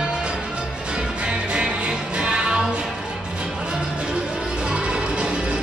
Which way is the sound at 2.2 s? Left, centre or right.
Right.